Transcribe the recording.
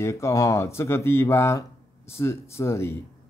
结构哈，这个地方是这里。